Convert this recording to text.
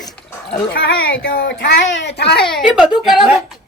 થાય તો થાય થાય. એ બધું કરે.